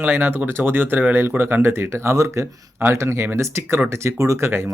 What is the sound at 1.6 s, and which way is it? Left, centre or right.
Speech, right.